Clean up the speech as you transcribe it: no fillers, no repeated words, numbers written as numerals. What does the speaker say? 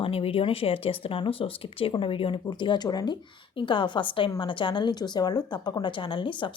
అనే వీడియోని షేర్ చేస్తున్నాను. సో స్కిప్ చేయకుండా వీడియోని పూర్తిగా చూడండి. ఇంకా ఫస్ట్ టైం మన ఛానల్ని చూసేవాళ్ళు తప్పకుండా ఛానల్ని.